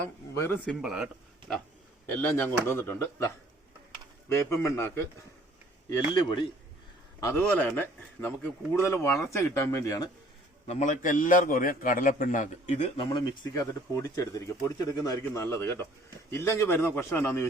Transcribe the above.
വെറും സിമ്പിളാണ് കേട്ടോ. എല്ലാം ഞാൻ കൊണ്ടുവന്നിട്ടുണ്ട്. വേപ്പും പിണ്ണാക്ക്, എല്ലുപൊടി, അതുപോലെ തന്നെ നമുക്ക് കൂടുതൽ വളർച്ച കിട്ടാൻ വേണ്ടിയാണ് നമ്മളൊക്കെ എല്ലാവർക്കും അറിയാം കടലപ്പിണ്ണാക്ക്. ഇത് നമ്മൾ മിക്സിക്കകത്തിട്ട് പൊടിച്ചെടുത്തിരിക്കും. പൊടിച്ചെടുക്കുന്നതായിരിക്കും നല്ലത് കേട്ടോ. ഇല്ലെങ്കിൽ വരുന്ന പ്രശ്നം എന്താണെന്ന്.